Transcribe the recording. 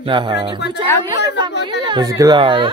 Ajá. Pues claro.